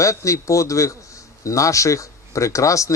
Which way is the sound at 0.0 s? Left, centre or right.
Left.